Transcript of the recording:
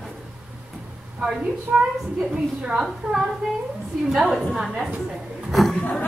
Are you trying to get me drunk, Radames? You know it's not necessary.